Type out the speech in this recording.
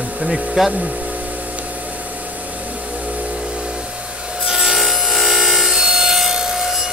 Finished cutting.